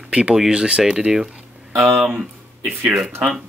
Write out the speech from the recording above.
people usually say to do? If you're a cunt,